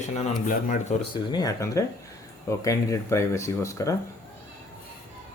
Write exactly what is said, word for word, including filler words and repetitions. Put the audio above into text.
ನಾನು ಬ್ಲರ್ ಮಾಡಿ ತೋರಿಸ್ತಿದ್ದೀನಿ, ಯಾಕಂದರೆ ಕ್ಯಾಂಡಿಡೇಟ್ ಪ್ರೈವಸಿಗೋಸ್ಕರ.